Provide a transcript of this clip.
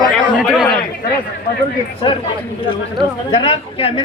जरा कॅमेरा.